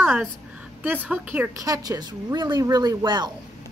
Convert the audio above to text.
This hook here catches really, really well.